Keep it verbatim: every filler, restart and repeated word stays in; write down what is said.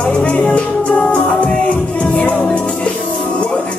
I mean, you know, what?